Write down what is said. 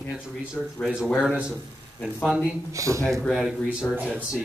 Cancer research, raise awareness and funding for pancreatic research at